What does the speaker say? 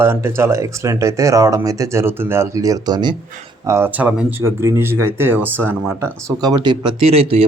అంటే చాలా ఎక్సలెంట్ అయితే రావడం అయితే జరుగుతుంది ఆల్ క్లియర్తోని. చాలా మంచిగా గ్రీనిష్గా అయితే వస్తుంది అనమాట. సో కాబట్టి ప్రతి రైతు.